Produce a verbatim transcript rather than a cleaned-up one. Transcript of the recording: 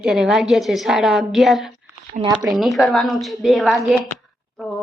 અત્યારે વાગ્યા છે સાડા અગિયાર અને આપણે નીકળવાનું છે બે વાગે. તો.